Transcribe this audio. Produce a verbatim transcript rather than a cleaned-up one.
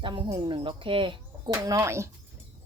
ตำบักหุงหนึ่งดอกแค่กุ้งน้อย